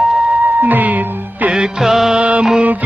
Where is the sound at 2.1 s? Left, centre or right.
Right.